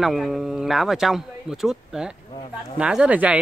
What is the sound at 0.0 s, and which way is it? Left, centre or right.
Speech, centre.